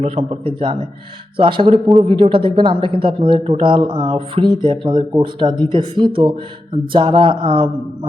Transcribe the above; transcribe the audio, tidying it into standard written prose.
সম্পর্কে জানে। তো আশা করি পুরো ভিডিওটা দেখবেন। আমরা কিন্তু আপনাদের টোটাল ফ্রিতে আপনাদের কোর্সটা দিতেছি। তো যারা